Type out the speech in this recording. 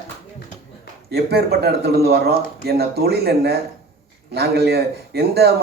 எப்பேற்பட்ட இடத்துலேருந்து வர்றோம், என்ன தொழில் என்ன, நாங்கள் எந்த.